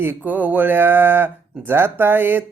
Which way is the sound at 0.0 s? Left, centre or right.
Right.